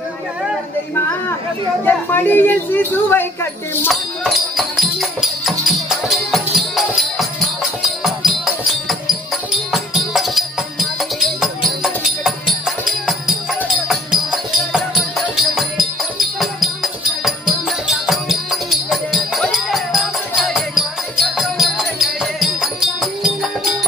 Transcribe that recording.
தெரியுமா? என் மடியில் சிசுவை கட்டி.